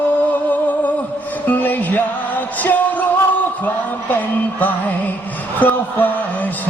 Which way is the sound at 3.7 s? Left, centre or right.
Left.